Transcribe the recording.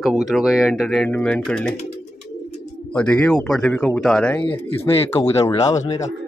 कबूतरों का ये एंटरटेनमेंट कर लें। और देखिए ऊपर से भी कबूतर आ रहे हैं ये, इसमें एक कबूतर उड़ रहा है बस मेरा।